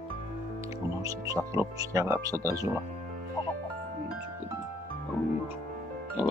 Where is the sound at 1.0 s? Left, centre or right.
Centre.